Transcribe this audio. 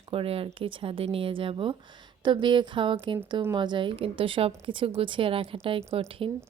করে আর কি ছাদে নিয়ে যাব। তো বিয়ে খাওয়া কিন্তু মজাই, কিন্তু সব কিছু গুছিয়ে রাখাটাই কঠিন।